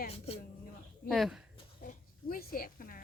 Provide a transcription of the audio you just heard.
งเพิงเนาะ เออ อุ้ยเสียบขนาด